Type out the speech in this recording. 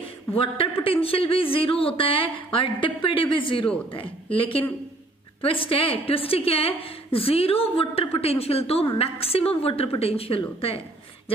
Water potential भी zero होता है और डिप्पिड भी जीरो होता है। लेकिन ट्विस्ट है, ट्विस्ट क्या है? Zero water potential तो maximum water potential होता है।